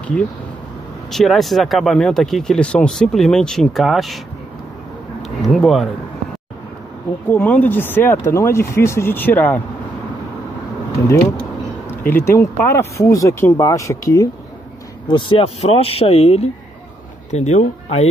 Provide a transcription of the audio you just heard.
Aqui. Tirar esses acabamentos aqui que eles são simplesmente encaixe. Vambora. O comando de seta não é difícil de tirar, entendeu? Ele tem um parafuso aqui embaixo aqui. Você afrouxa ele, entendeu? Aí